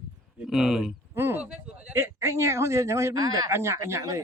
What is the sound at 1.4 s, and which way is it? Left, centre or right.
Speech, centre.